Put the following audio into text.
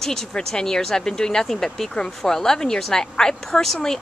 Teaching for 10 years. I've been doing nothing but Bikram for 11 years, and I personally